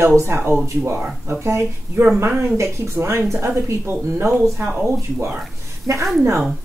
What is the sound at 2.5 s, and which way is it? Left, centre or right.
Speech, right.